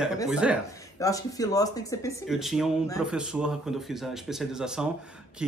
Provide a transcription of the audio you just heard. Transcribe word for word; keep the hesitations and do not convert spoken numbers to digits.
Pois é. Eu acho que filósofo tem que ser pessimista. Eu tinha um né? professor, quando eu fiz a especialização, que